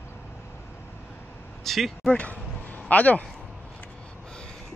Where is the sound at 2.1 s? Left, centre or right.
Left.